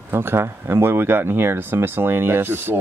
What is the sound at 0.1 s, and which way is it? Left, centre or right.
Speech, right.